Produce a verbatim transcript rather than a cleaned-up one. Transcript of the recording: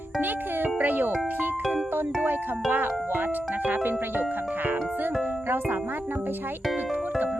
นี่คือประโยคที่ขึ้นต้นด้วยคำว่า what นะคะ เป็นประโยคคำถาม ซึ่งเราสามารถนำไปใช้ฝึกพูดกับ